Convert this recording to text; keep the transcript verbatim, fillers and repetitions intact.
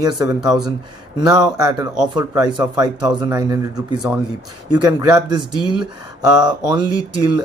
Seven thousand, now at an offer price of five thousand nine hundred rupees only. You can grab this deal uh, only till